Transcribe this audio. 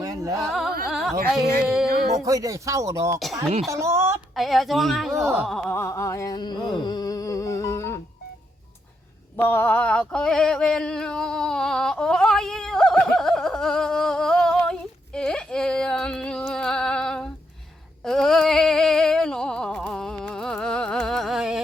แม่นแล้ว เอาชีวิตบ่เคยได้เศร้าดอกไปตลอด ไอ้จงไอ้ บ่เคยเว้นโอ้ย เอ้ยน้อย